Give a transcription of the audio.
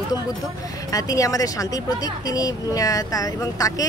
গৌতম বুদ্ধ তিনি আমাদের শান্তির প্রতীক। তিনি এবং তাকে।